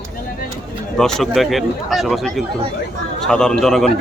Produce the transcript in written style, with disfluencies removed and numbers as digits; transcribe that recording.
দর্শক দেখেন, আশেপাশে কিন্তু সাধারণ জনগণ।